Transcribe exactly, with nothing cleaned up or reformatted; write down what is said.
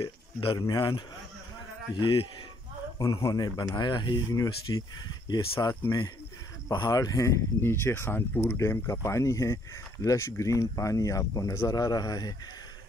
दरमियान ये उन्होंने बनाया है यूनिवर्सिटी। ये साथ में पहाड़ हैं, नीचे खानपुर डैम का पानी है, लश ग्रीन पानी आपको नज़र आ रहा है।